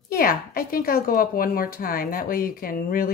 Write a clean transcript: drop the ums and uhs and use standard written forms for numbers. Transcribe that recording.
Yeah, I think I'll go up one more time. That way you can really